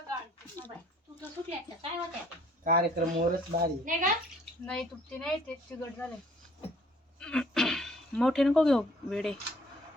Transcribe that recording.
तू तर सुटल्या काय होत्या? कार्यक्रम वरच भारी. नाही का? नाही, तुटती नाही, ते चिकट झाले. मोठे नको घेऊ वेडे.